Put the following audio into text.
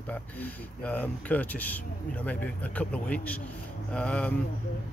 Back. Curtis, you know, maybe a couple of weeks.